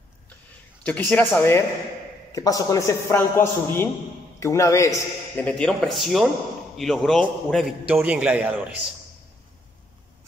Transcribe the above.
Yo quisiera saber qué pasó con ese Franco Azurín que una vez le metieron presión y logró una victoria en Gladiadores.